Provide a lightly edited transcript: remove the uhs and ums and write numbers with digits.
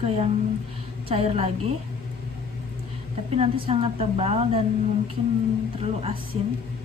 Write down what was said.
Ke yang cair lagi, tapi nanti sangat tebal dan mungkin terlalu asin.